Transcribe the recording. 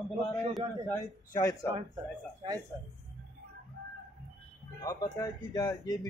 बुला रहे हैं शाहिद साहब। शाहिद साहब, आप बताएं कि ये।